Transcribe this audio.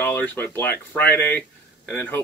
by Black Friday, and then